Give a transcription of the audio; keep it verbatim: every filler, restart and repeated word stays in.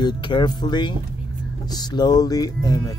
Do it carefully, slowly, and